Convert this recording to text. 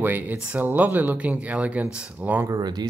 Anyway, it's a lovely looking, elegant, longer Rhodesian.